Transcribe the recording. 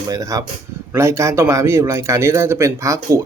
เลยนะครับ รายการต่อมาพี่รายการนี้น่าจะเป็นพระกุ